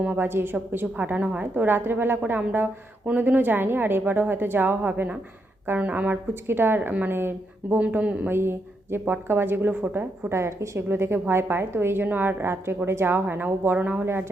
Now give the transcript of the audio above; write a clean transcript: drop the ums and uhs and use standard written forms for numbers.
বোমাবাজি এসব কিছু ফাটানো হয়। তো রাত্রেবেলা করে আমরা কোনোদিনও যাইনি, আর এবারও হয়তো যাওয়া হবে না, কারণ আমার পুচকিটার মানে বোম টোম ওই যে পটকাবাজিগুলো ফোটায় আর কি, সেগুলো দেখে ভয় পায়। তো এই জন্য আর রাত্রে করে যাওয়া হয় না, ও বড় না হলে আর।